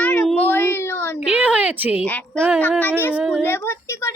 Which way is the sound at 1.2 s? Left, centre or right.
Centre.